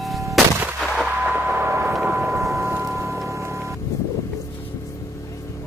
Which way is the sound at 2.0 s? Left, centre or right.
Right.